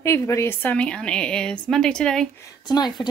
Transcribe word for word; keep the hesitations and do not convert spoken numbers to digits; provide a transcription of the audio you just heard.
Hey everybody, it's Sammy and it is Monday today. Tonight for